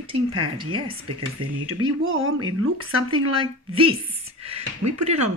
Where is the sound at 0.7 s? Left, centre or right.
Right.